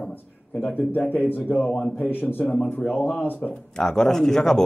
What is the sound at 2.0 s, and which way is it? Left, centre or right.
Speech, left.